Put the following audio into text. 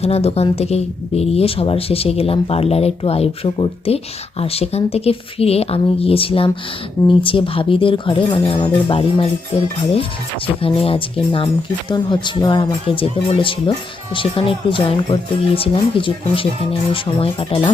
দোকান থেকে বেরিয়ে সবার শেষে গেলাম পার্লারে একটু আইব্রো করতে। আর সেখান থেকে ফিরে আমি গিয়েছিলাম নিচে ভাবিদের ঘরে, মানে আমাদের বাড়ি মালিকদের ঘরে। সেখানে আজকে নাম কীর্তন হচ্ছিল আর আমাকে যেতে বলেছিল, তো সেখানে একটু জয়েন করতে গিয়েছিলাম। কিছুক্ষণ সেখানে আমি সময় কাটালাম।